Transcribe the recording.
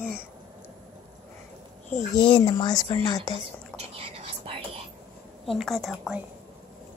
ये नमाज पढ़ना आता है, नमाज पढ़ रही है इनका तवक्कुल।